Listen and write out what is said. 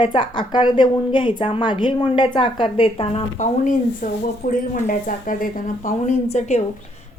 आकार देऊन घ्यायचा. मागील मोंड्याचा आकार देताना 0.75 इंच व पुढील मोंड्याचा आकार देताना 0.75 इंच ठेवून.